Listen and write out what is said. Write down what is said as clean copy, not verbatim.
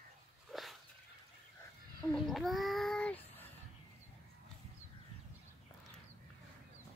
بس.